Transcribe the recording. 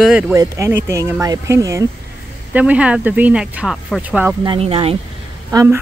Good with anything, in my opinion. Then we have the V-neck top for $12.99.